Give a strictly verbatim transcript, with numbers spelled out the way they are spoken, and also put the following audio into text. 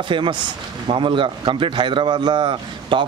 Famous మామూలుగా complete హైదరాబాద్లో top.